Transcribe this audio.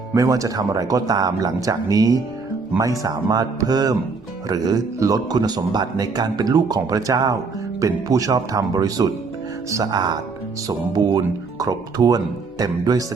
ไม่ว่าจะทำอะไรก็ตามหลังจากนี้ ไม่สามารถเพิ่มหรือลดคุณสมบัติในการเป็นลูกของพระเจ้า เป็นผู้ชอบธรรมบริสุทธิ์ สะอาด สมบูรณ์ ครบถ้วน เต็มด้วย